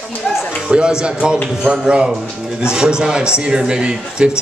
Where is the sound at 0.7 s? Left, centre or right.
Centre.